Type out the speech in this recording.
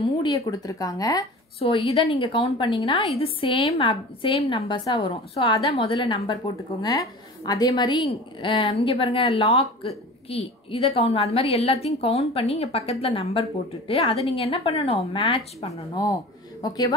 மூடியை கொடுத்துருக்காங்க. ஸோ இதை நீங்கள் கவுண்ட் பண்ணிங்கன்னா இது சேம் நம்பர்ஸாக வரும். ஸோ அதை முதல்ல நம்பர் போட்டுக்கோங்க. அதே மாதிரி இங்கே பாருங்கள், லாக் கீ இதை கவுண்ட், அது மாதிரி எல்லாத்தையும் கவுண்ட் பண்ணி இங்கே பக்கத்தில் நம்பர் போட்டுட்டு அதை நீங்கள் என்ன பண்ணணும், மேட்ச் பண்ணணும். ஓகேவா?